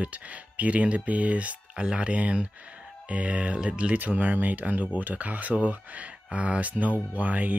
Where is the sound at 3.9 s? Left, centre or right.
Right.